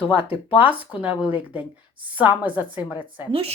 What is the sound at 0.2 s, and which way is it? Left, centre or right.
Speech, left.